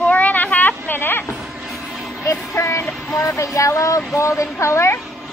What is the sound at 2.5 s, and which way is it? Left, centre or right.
Music, left.